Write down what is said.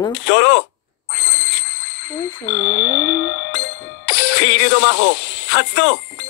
ドロー。フィールド魔法発動。